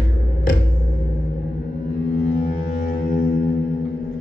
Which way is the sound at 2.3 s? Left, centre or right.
Left.